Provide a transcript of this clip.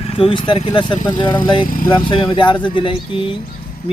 24 तारखेला सरपंच मॅडमला एक ग्रामसभेमध्ये अर्ज दिला आहे की मी.